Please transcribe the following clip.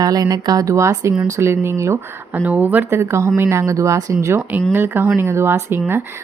எனக்காக துவா செய்யுங்கன்னு சொல்லியிருந்தீங்களோ அந்த ஒவ்வொருத்தருக்காகவுமே நாங்கள் துவா செஞ்சோம். எங்களுக்காகவும் நீங்கள் துவா செய்யுங்க.